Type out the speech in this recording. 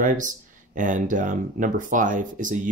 Drives. And number 5 is a